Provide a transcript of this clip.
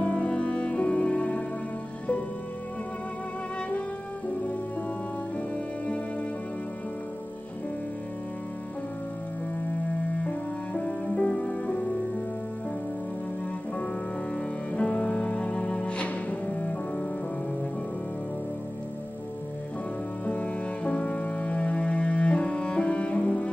(no speech)